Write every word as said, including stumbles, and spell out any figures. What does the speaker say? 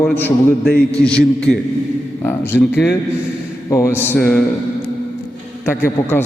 Що були деякі жінки. Жінки, ось, так я показую.